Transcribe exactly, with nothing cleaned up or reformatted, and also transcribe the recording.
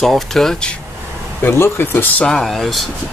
Soft touch, and look at the size.